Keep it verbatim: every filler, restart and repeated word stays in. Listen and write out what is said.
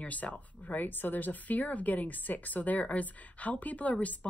Yourself, right? So there's a fear of getting sick. So there is how people are responding.